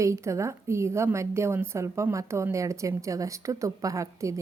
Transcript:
ಬೇಯ್ತದ. ಈಗ ಮಧ್ಯೆ ಒಂದು ಸ್ವಲ್ಪ ಮತ್ತು ಒಂದು 2 ಚಮಚದಷ್ಟು ತುಪ್ಪ ಹಾಕ್ತಿದ್ದೀನಿ.